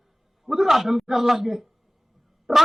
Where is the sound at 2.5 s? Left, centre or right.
Centre.